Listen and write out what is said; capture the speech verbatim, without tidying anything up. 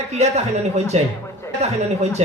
কিড়া থাকে না নি? চাই থাকে না নি? চাই।